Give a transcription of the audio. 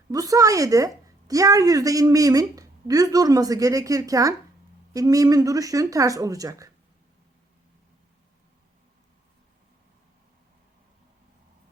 Bu sayede diğer yüzde ilmeğimin düz durması gerekirken ilmeğimin duruş yönü ters olacak.